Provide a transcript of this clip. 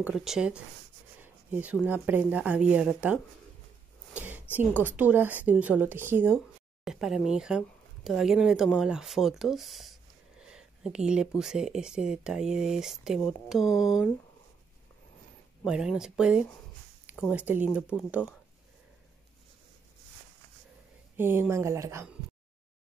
Crochet es una prenda abierta, sin costuras, de un solo tejido. Es para mi hija. Todavía no le he tomado las fotos. Aquí le puse este detalle de este botón. Bueno, ahí no se puede. Con este lindo punto en manga larga.